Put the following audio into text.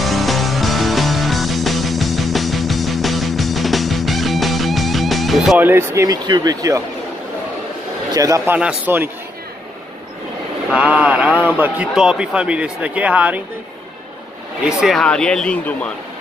Pessoal, olha esse GameCube aqui, ó, que é da Panasonic. Caramba, que top, hein, família? Esse daqui é raro, hein? Esse é raro e é lindo, mano.